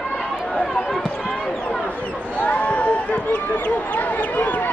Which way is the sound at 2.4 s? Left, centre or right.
Left.